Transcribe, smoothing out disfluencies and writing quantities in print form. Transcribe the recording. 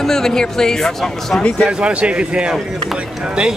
Moving here, please. You have something to sign? I just want to shake his hand. Thank